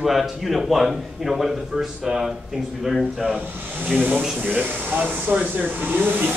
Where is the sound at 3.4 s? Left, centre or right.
Right.